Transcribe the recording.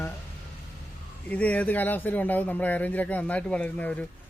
ഇത് ഏത് കാലാവസ്ഥയിലും ഉണ്ടാവും. നമ്മുടെ ഹൈറേഞ്ചിലൊക്കെ നന്നായിട്ട് വളരുന്ന ഒരു